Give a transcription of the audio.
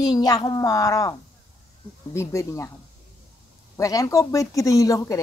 Nyako moro, bin bed i nyako. Wek en koŋ bed kite in iloko kede.